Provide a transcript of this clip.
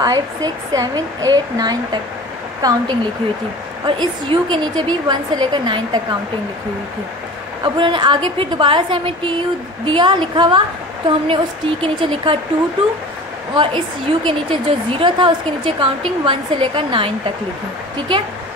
5 6 7 8 9 तक काउंटिंग लिखी हुई थी और इस यू के नीचे भी 1 से लेकर 9 तक काउंटिंग लिखी हुई थी। अब उन्होंने आगे फिर दोबारा से हमें TU दिया लिखा हुआ, तो हमने उस टी के नीचे लिखा 2 2 और इस यू के नीचे जो 0 था उसके नीचे काउंटिंग 1 से लेकर 9 तक लिखी, ठीक है।